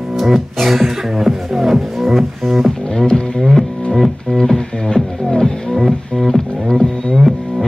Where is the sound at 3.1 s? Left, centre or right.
Left.